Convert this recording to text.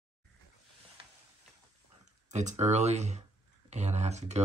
It's early and I have to go.